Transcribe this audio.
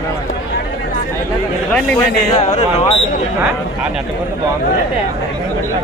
ఆ నెట్వర్క్ బాగుంది.